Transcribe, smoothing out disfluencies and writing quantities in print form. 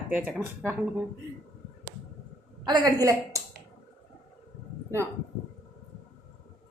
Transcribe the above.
വെച്ചേക്കണം. കാരണം അല്ല, കടിക്കില്ലേ? നോ.